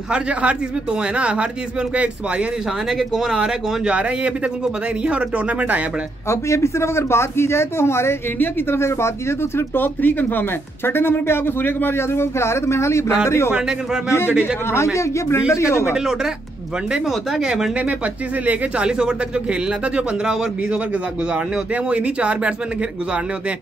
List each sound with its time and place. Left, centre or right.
0.1 s speech: centre
2.9 s speech: centre
6.2 s a man's voice: left
13.5 s speech: centre
14.0 s a man's voice: left
16.9 s speech: centre
21.9 s speech: centre